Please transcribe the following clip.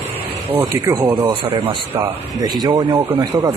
大きく報道されました。で、非常に多くの人が